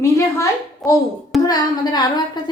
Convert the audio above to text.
মিলে হয় ঔ। বন্ধুরা, আমাদের আরও একটা।